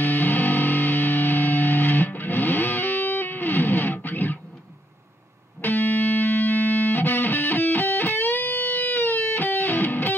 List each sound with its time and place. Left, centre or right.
0.0 s music: left
5.6 s music: left